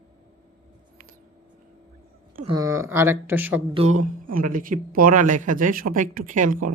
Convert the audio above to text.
আর একটা শব্দ আমরা লিখি পড়া লেখা যায়, সবাই একটু খেয়াল করো।